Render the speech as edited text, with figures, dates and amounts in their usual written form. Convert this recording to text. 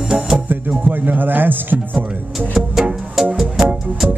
But they don't quite know how to ask you for it.